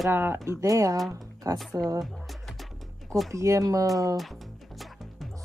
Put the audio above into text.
Era ideea ca să copiem.